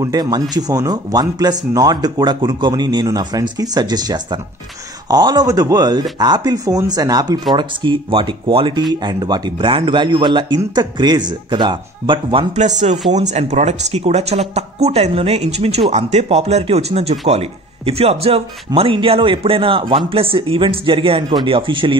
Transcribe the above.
ఉంటే మంచి phone one plus Nord కూడా కొనుక్కోమని నేను నా ఫ్రెండ్స్కి సజెస్ట్ చేస్తాను. All over the world Apple phones and Apple ప్రోడక్ట్స్కి వాటి క్వాలిటీ అండ్ వాటి బ్రాండ్ వాల్యూ వల్ల ఇంత క్రేజ్ కదా. But one plus phones and ప్రోడక్ట్స్కి కూడా చాలా తక్కువ టైంలోనే ఇంచుమించు అంతే పాపులారిటీ వచ్చిందని చెప్పుకోవాలి. If you observe, మన ఇండియాలో ఎప్పుడైనా one plus events జరిగాయనుకోండి, official.